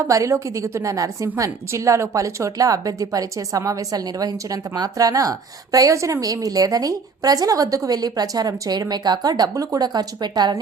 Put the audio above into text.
బరిలోకి దిగుతున్న నరసింహన్ జిల్లాలో పలుచోట్ల అభ్యర్థి పరిచయ సమావేశాలు నిర్వహించినంత మాత్రాన ప్రయోజనం ఏమీ లేదని, ప్రజల వద్దకు వెళ్లి ప్రచారం చేయడమే కాక డబ్బులు కూడా ఖర్చు పెట్టాలని.